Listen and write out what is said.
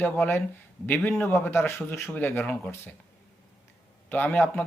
বলেন, বিভিন্নভাবে তারা সুযোগ সুবিধা গ্রহণ করছে। তো আমি আপনাদের